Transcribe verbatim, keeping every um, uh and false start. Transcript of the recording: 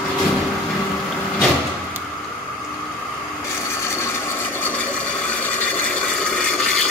(no speech)